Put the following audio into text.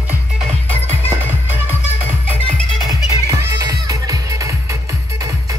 (no speech)